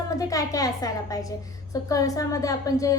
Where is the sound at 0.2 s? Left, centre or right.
Centre.